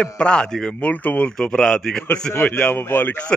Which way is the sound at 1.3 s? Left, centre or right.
Centre.